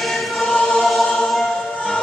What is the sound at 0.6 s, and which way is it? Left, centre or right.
Choir, left.